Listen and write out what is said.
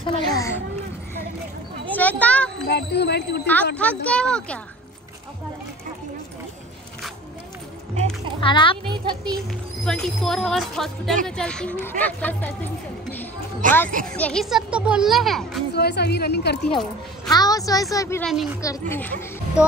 अच्छा लग रहा है। श्वेता बैठती हूँ, बैठती उठती। आप थक गए हो क्या? और आप नहीं थकती, 24 आवर्स हॉस्पिटल में चलती हूँ, बस ऐसे ही चलती हूँ। बस यही सब तो बोलना है। सोए सोए भी रनिंग करती है वो। हाँ, वो सोए सोए भी रनिंग करती है। तो।